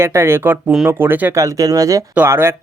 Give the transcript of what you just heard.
একটা রেকর্ড পূর্ণ করেছে কালকের ম্যাচে। তো আরও একটা।